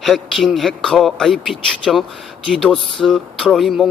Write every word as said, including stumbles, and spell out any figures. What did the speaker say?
해킹, 해커, 아이피 추적, 디도스, 트로이.